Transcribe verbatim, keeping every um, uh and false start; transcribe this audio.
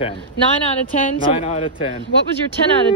ten. nine out of ten. So nine out of ten. What was your ten out of